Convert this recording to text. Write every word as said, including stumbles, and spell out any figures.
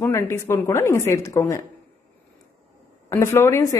ரெண்டு டீஸ்பூன் கூட நீங்கள் சேர்த்துக்கோங்க. அந்த ஃப்ளோரையும்.